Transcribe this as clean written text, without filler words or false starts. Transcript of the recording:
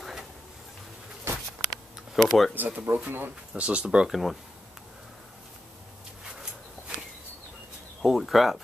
Go for it. Is that the broken one? This is the broken one. Holy crap.